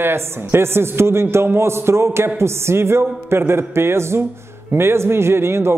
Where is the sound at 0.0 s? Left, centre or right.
Right.